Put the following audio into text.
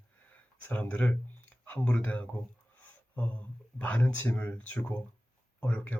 사람들을 함부로 대하고 많은 짐을 주고 어렵게.